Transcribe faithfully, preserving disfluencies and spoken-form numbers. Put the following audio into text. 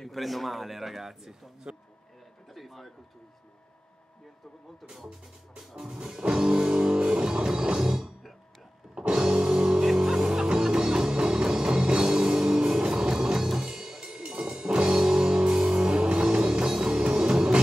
Mi prendo male, ragazzi. Devi fare culturismo. Divento molto grosso.